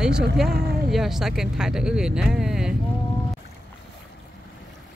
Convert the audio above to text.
Ib zaug thiab yog second time rau wb li na.